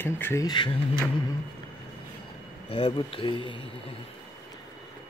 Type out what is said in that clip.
Incantation every day.